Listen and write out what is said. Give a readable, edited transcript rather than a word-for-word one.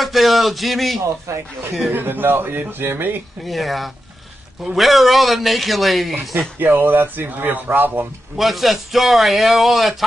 Birthday, little Jimmy. Oh, thank you. You even know you, Jimmy? Yeah. Where are all the naked ladies? Yeah, well, that seems to be a problem. What's the story? All the